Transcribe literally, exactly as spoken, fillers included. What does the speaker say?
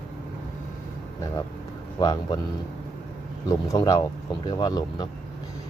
นะครับ วางบน หลุมของเรา ผมเรียกว่าหลุมเนาะ